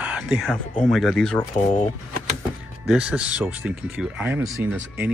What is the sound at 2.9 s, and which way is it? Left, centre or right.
Speech, centre.